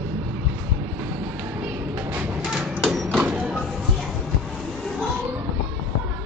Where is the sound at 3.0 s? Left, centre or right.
Centre.